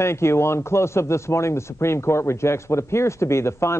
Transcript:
Thank you. On Close Up this morning, the Supreme Court rejects what appears to be the final